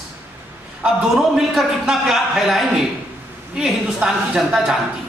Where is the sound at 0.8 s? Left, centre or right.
Centre.